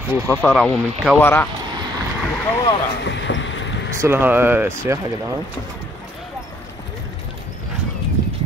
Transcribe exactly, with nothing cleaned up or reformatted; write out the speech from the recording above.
وخفرع ومن كورع. كوارع. بص لها السياحة يا جدعان.